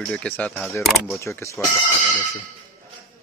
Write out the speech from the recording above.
Video के साथ हाजिर हुआ हूँ बच्चों के स्वेटर के हवाले से।